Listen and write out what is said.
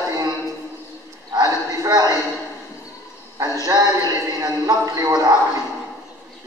على الدفاع الجامع بين النقل والعقل.